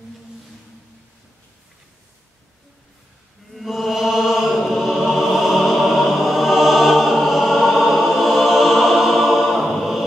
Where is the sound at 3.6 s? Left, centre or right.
Centre.